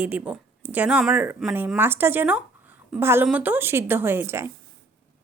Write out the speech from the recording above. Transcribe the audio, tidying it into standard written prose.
দিব, যেন আমার মানে মাছটা যেন ভালো মতো সিদ্ধ হয়ে যায়।